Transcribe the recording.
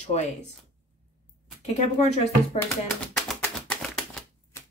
Choice. Can Capricorn trust this person?